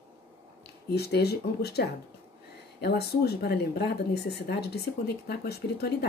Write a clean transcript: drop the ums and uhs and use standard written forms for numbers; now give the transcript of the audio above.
E esteja angustiado. Ela surge para lembrar da necessidade de se conectar com a espiritualidade.